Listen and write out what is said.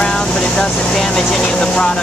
But it doesn't damage any of the product.